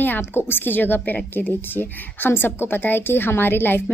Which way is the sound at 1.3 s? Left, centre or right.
Left.